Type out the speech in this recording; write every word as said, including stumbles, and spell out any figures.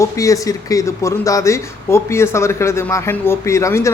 ஓபிஎஸ்ஸிற்கு இது பொருந்தாது. ஓபிஎஸ் அவர்களது மகன் ஓ பி ரவீந்திரநாத்.